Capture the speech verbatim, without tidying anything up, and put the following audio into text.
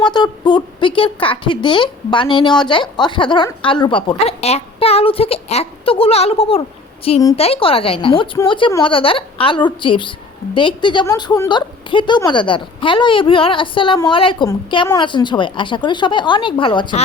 মাত্র টুথপিকের কাঠি দিয়ে বানিয়ে নেওয়া যায় অসাধারণ আলুর পাঁপড়। আর একটা আলু থেকে এতগুলো আলু পাঁপড় চিন্তাই করা যায় না। মুচমুচে মজাদার আলুর চিপস, দেখতে যেমন সুন্দর খেতেও মজাদার। হ্যালো এভরিওয়ান, আসসালামু আলাইকুম। কেমন আছেন সবাই? আশা করি সবাই অনেক ভালো আছেন।